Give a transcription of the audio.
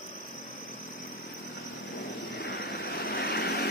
(no speech)